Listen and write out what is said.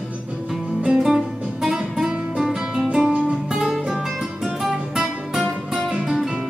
(no speech)